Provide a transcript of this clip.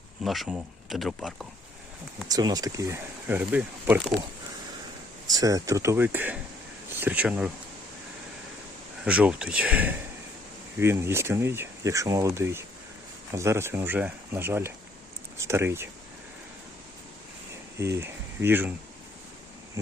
В нашому дендропарку. Це у нас такі гриби в парку. Це трутовик сірчано-жовтий. Він їстівний, якщо молодий, а зараз він вже, на жаль, старий. І в їжу.